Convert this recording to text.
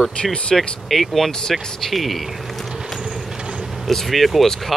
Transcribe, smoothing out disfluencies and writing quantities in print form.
26816T. This vehicle is